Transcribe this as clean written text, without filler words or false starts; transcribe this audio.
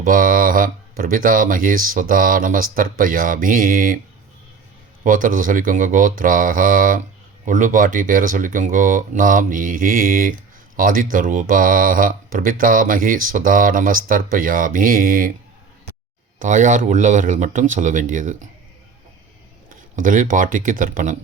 பிரபிதாமகி ஸ்வதா நமஸ்தர்ப்பயாமி. கோத்திரத்தை சொல்லிக்கோங்க. கோத்ராக. கொள்ளு பாட்டி பேரை சொல்லிக்கோங்கோ. நாம் நீஹி. ஆதித்தரூபாக பிரபிதாமகி ஸ்வதா நமஸ்தர்ப்பயாமி. தாயார் உள்ளவர்கள் மட்டும் சொல்ல வேண்டியது. முதலில் பாட்டிக்கு தர்ப்பணம்.